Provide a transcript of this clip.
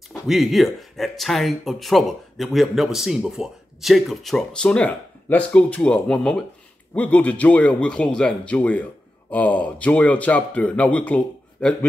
We are here at time of trouble that we have never seen before. Jacob's trouble. So now, let's go to one moment. We'll go to Joel. We'll close out in Joel. Joel chapter. Now we'll close.